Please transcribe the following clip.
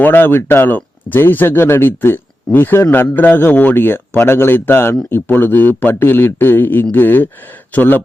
ஓடாவிட்டாலும் ஜெய்சங்கர் நடித்து மிக நன்றாக ஓடிய படங்களைத்தான் இப்பொழுது பட்டியலிட்டு இங்கு சொல்ல.